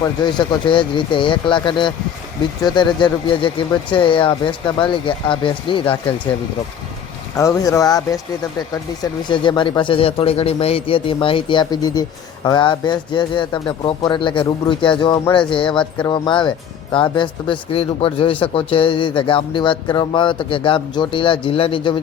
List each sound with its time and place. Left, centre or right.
0.0 s speech: centre
7.3 s speech: centre
9.3 s speech: centre